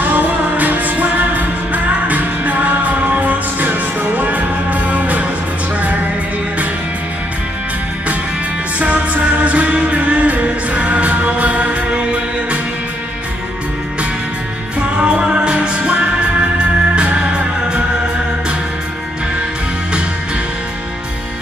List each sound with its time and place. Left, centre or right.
0.0 s music: right
8.7 s music: right
14.8 s music: right